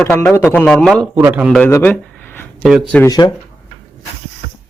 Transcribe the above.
ঠান্ডা হবে তখন নর্মাল পুরো ঠান্ডা হয়ে যাবে। এই হচ্ছে বিষয়।